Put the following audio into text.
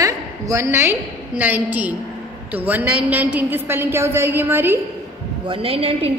19 19। तो 19 19 की स्पेलिंग क्या हो जाएगी हमारी? 19 19।